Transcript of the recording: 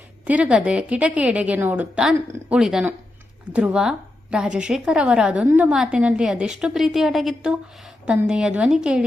ತಿರುಗದೆ ಕಿಟಕಿಯೆಡೆಗೆ ನೋಡುತ್ತಾ ಉಳಿದನು. ಧ್ರುವ, ರಾಜಶೇಖರ್ ಅವರ ಅದೊಂದು ಮಾತಿನಲ್ಲಿ ಅದೆಷ್ಟು ಪ್ರೀತಿ ಅಡಗಿತ್ತು. ತಂದೆಯ ಧ್ವನಿ ಕೇಳಿ.